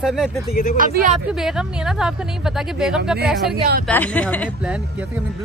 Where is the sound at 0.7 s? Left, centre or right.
Right.